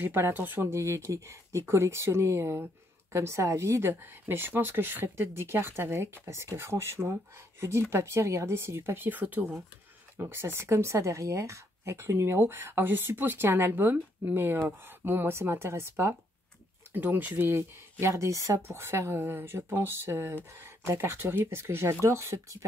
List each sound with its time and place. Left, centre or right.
0.0 s speech: right
10.1 s speech: right
16.9 s speech: right